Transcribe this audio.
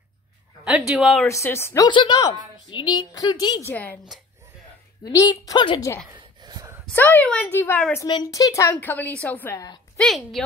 Antivirus is not enough. You need Protegent. You need Protegent. So you antivirus men tea time company software. Thing.